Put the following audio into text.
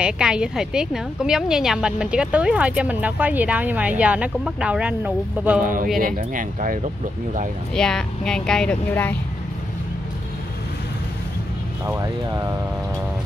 Cây với thời tiết nữa, cũng giống như nhà mình chỉ có tưới thôi chứ mình đâu có gì đâu, nhưng mà giờ nó cũng bắt đầu ra nụ bờ bờ vậy nè. Cả ngàn cây rút được nhiêu đây nè. Dạ, ngàn cây được nhiêu đây. Đâu phải.